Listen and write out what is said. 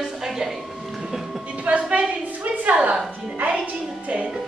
Again. It was made in Switzerland in 1810.